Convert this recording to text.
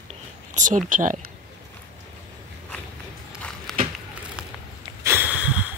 It's so dry.